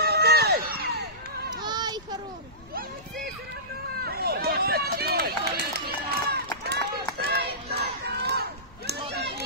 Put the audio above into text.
Ай, хорош.